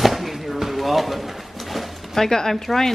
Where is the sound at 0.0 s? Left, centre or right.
Centre.